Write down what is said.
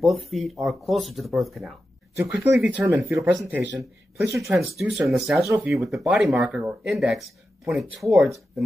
Both feet are closer to the birth canal. To quickly determine fetal presentation, place your transducer in the sagittal view with the body marker or index pointed towards the